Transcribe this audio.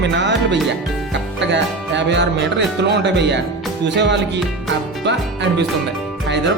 మినార్లు భయ్య. కరెక్ట్గా 56 మీటర్ల ఎత్తులో ఉంటాయి భయ్య. చూసే వాళ్ళకి అబ్బా అనిపిస్తుంది. హైదరాబాద్.